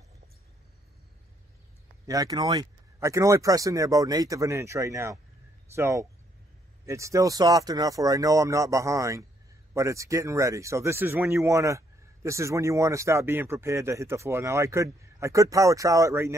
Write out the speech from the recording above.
Yeah, I can only press in there about an eighth of an inch right now. So it's still soft enough where I know I'm not behind, but it's getting ready. So this is when you wanna start being prepared to hit the floor. Now I could power trowel it right now.